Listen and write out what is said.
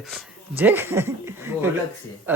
જે બહુ અલગ છે.